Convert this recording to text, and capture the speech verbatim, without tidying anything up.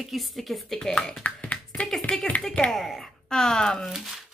Sticky, sticky, sticky. Sticky, sticky, sticky. Um,